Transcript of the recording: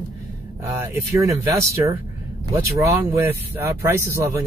If you're an investor, what's wrong with prices leveling?